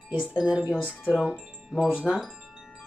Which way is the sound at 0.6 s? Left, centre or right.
Left.